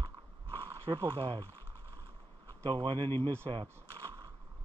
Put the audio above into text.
Triple bag. Don't want any mishaps.